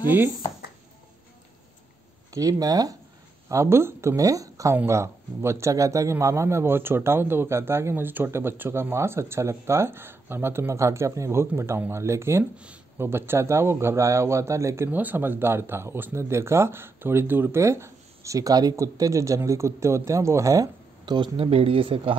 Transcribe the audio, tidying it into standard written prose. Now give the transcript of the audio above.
कि मैं अब तुम्हें खाऊंगा। बच्चा कहता है कि मामा मैं बहुत छोटा हूँ, तो वो कहता है कि मुझे छोटे बच्चों का मांस अच्छा लगता है और मैं तुम्हें खा के अपनी भूख मिटाऊंगा। लेकिन वो बच्चा था, वो घबराया हुआ था, लेकिन वो समझदार था। उसने देखा थोड़ी दूर पे शिकारी कुत्ते, जो जंगली कुत्ते होते हैं, वो है, तो उसने भेड़िए से कहा।